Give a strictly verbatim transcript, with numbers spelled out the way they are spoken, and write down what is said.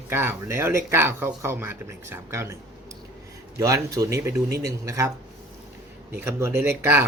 เก้า แล้วเลข เก้า เข้าเข้ามาตำแหน่ง สาม เก้า หนึ่ง ย้อนสูตรนี้ไปดูนิดนึงนะครับ นี่คำนวณได้เลข เก้า